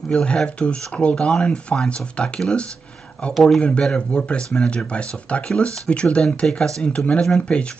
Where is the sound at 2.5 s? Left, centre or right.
Left.